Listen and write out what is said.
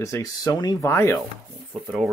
It's a Sony Vaio. We'll flip it over.